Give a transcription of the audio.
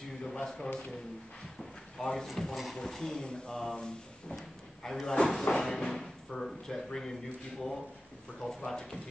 To the West Coast in August of 2014, I realized it was time to bring in new people for CultureBot to continue.